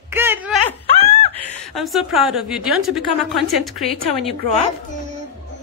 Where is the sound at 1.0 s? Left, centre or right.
Left.